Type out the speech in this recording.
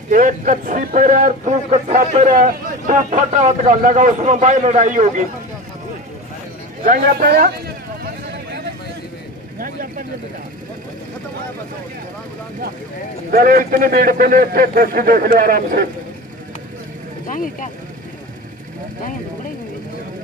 एक कच्छी पर है, दो कच्छा पर है, दो फटा हाथ का लगा, उसमें भाई लड़ाई होगी। जाएंगे पर चलो इतनी भीड़ को लेके खुशी देख लो आराम से। जाएंगे क्या? जाएंगे तो।